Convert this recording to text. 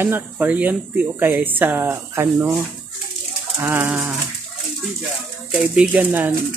Anak, paryente o kaya sa ano, kaibigan na.